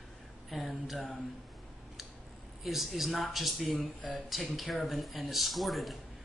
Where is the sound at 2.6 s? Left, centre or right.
Centre.